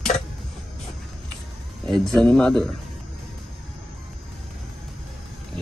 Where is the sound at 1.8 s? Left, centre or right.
Centre.